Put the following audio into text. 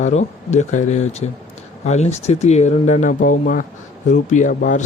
દેખાઈ રહ્યો છે. હાલની સ્થિતિ એરંડાના ભાવમાં રૂપિયા 12.